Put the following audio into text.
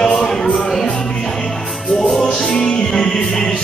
我心。